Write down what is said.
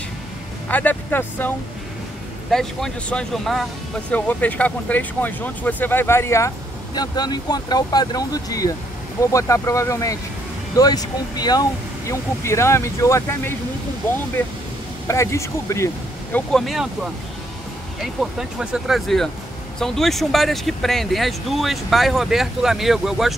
Adaptação das condições do mar. Eu vou pescar com três conjuntos, você vai variar tentando encontrar o padrão do dia. Vou botar provavelmente dois com peão e um com pirâmide, ou até mesmo um com bomber, para descobrir. Eu comento, ó, é importante você trazer. São duas chumbadas que prendem, as duas by Roberto Lamego. Eu gosto